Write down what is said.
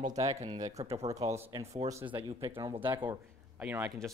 Deck and the crypto protocols enforces that you picked a normal deck, or I can just